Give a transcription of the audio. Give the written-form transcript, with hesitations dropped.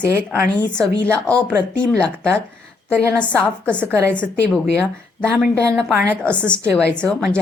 आहेत आणि चवीला अप्रतिम लागतात. तर ह्यांना साफ कसं करायचं ते बघूया. 10 मिनटं ह्यांना पाण्यात असंच ठेवायचं, म्हणजे.